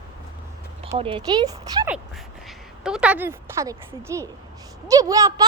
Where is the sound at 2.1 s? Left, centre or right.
Centre.